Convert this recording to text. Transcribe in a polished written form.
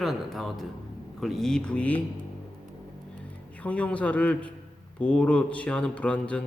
라는 단어들, 그걸 EV 형용사를 보어로 취하는 불완전.